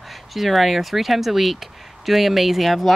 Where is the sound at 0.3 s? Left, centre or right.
Centre.